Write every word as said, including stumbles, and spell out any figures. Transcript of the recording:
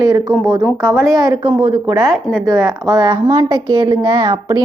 இருக்கும் போதும் கவலையாக இருக்கும்போது கூட இந்த ரஹ்மான்கிட்ட கேளுங்க அப்படி.